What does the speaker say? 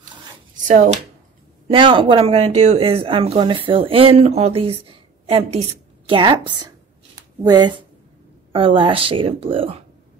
So now what I'm going to do is I'm going to fill in all these empty gaps with our last shade of blue.